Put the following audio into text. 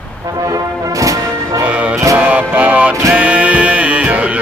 De la patrie.